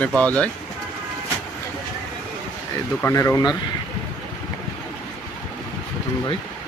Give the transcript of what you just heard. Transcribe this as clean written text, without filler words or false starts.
পাওয়া যায়। এই দোকানের ওনার প্রথম ভাই।